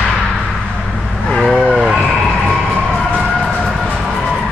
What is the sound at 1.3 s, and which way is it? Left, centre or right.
Vehicle, centre.